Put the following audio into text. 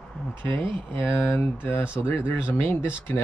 Okay, and so there's a main disconnect.